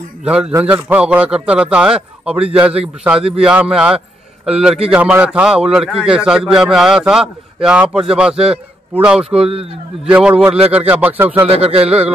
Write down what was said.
झंझट वगैरह करता रहता है। और जैसे कि शादी ब्याह में आया, लड़की के हमारा था, वो लड़की के शादी ब्याह में आया था। यहाँ पर जब से पूरा उसको जेवर उवर लेकर के, बक्सा उक्सा लेकर के।